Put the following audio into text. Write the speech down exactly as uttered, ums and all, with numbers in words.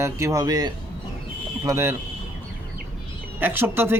কিভাবে আপনাদের এক সপ্তাহ থেকে।